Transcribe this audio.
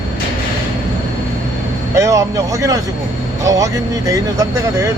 에어 압력 확인하시고 다 확인이 돼 있는 상태가 되어야.